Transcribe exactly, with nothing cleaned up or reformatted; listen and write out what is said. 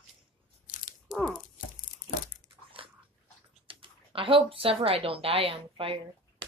Oh. I hope Severide don't die on fire.